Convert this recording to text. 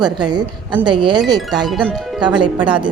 அவர்கள் அந்த ஏழை தாயிடம், கவலைப்படாதீர்கள்.